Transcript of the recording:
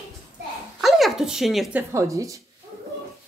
Ale jak to ci się nie chce wchodzić?